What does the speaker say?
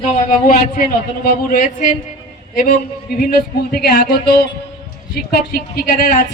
বাবু আছেন, অতনুবাবু রয়েছেন এবং বিভিন্ন স্কুল থেকে আগত শিক্ষক শিক্ষিকারা আছেন।